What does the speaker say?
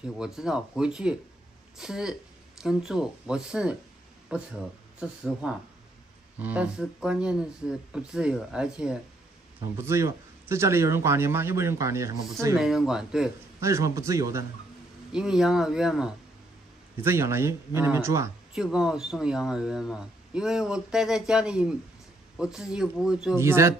我知道回去吃跟住我是不愁，这实话。但是关键的是不自由，而且。不自由，在家里有人管你吗？有没有人管你？什么不自由？是没人管，对。那有什么不自由的呢？因为养老院嘛。你在养老院里面住啊？就把我送养老院嘛，因为我待在家里，我自己又不会做饭。你在。